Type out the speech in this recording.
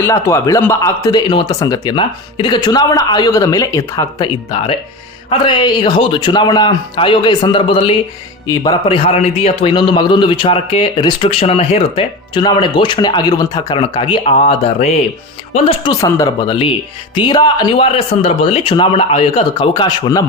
ಇಲ್ಲ ಅಥವಾ ವಿಳಂಬ ಆಗ್ತಿದೆ ಎನ್ನುವಂಥ ಸಂಗತಿಯನ್ನ ಇದೀಗ ಚುನಾವಣಾ ಆಯೋಗದ ಮೇಲೆ ಎತ್ತಾಕ್ತಾ ಇದ್ದಾರೆ. ಆದರೆ ಈಗ ಹೌದು, ಚುನಾವಣಾ ಆಯೋಗ ಈ ಸಂದರ್ಭದಲ್ಲಿ ಈ ಬರ ಪರಿಹಾರ ನಿಧಿ ಅಥವಾ ಇನ್ನೊಂದು ಮಗದೊಂದು ವಿಚಾರಕ್ಕೆ ರಿಸ್ಟ್ರಿಕ್ಷನ್ ಅನ್ನು ಹೇರುತ್ತೆ, ಚುನಾವಣೆ ಘೋಷಣೆ ಆಗಿರುವಂತಹ ಕಾರಣಕ್ಕಾಗಿ. ಆದರೆ ಒಂದಷ್ಟು ಸಂದರ್ಭದಲ್ಲಿ, ತೀರಾ ಅನಿವಾರ್ಯ ಸಂದರ್ಭದಲ್ಲಿ ಚುನಾವಣಾ ಆಯೋಗ ಅದಕ್ಕೆ ಅವಕಾಶವನ್ನ